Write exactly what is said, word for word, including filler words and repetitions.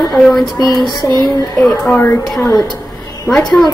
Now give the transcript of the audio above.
Are going to be saying a, our talent. My talent.